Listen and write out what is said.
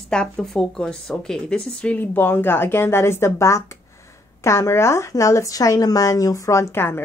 Tap to focus. Okay, this is really bongga. Again, that is the back camera. Now, let's try naman yung front camera.